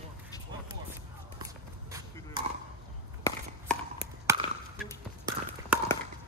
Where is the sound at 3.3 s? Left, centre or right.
Centre.